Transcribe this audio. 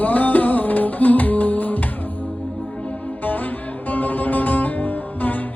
Oldu.